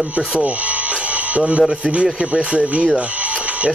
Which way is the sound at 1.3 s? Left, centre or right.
Right.